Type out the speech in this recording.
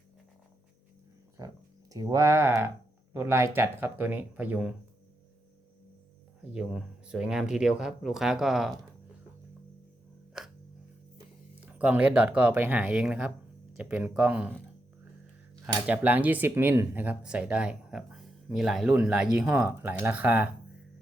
ครับถือว่าลวดลายจัดครับตัวนี้พยุง สวยงามทีเดียวครับ ลูกค้าก็ กล้อง red dot ก็ไปหาเองนะครับ จะเป็นกล้อง ขาจับราง 20 มิลนะครับ ใส่ได้ครับ มีหลายรุ่นหลายยี่ห้อ หลายราคา